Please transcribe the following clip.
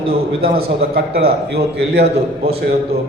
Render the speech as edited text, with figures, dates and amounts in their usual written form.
ಒಂದು ವಿಧಾನಸೌಧ ಕಟ್ಟಡ ಇವತ್ತು ಎಲ್ಲಿಯಾದರೂ ಬಹುಶಃ ಇವತ್ತು.